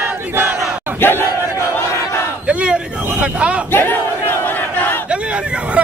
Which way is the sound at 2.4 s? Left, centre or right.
Centre.